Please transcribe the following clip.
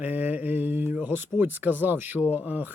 Господь сказав, що